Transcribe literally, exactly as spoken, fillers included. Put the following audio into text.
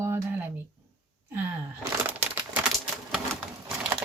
ก็ได้อะไรอีก อ่า